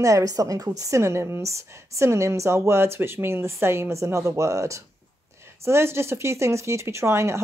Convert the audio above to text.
There is something called synonyms. Synonyms are words which mean the same as another word. So those are just a few things for you to be trying at